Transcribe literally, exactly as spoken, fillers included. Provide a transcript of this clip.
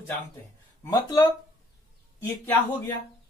जानते हैं। मतलब ये क्या हो गया?